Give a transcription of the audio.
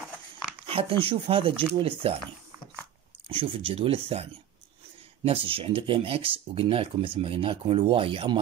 حتى نشوف هذا الجدول الثاني. نشوف الجدول الثاني، نفس الشيء، عندي قيم x، وقلنا لكم مثل ما قلنا لكم ال y يا اما.